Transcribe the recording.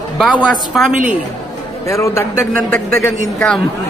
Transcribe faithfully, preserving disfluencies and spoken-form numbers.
Bawas family, pero dagdag ng dagdag ang income.